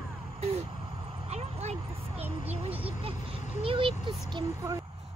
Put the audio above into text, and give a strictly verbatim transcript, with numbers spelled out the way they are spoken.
I don't like the skin. Do you want to eat the? Can you eat the skin part?